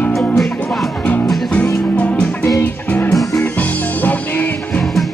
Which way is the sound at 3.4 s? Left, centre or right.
Left.